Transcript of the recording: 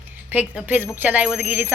फेसबुकच्या लाईव्हवर गेली.